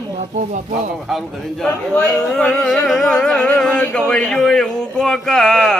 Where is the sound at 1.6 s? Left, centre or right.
Centre.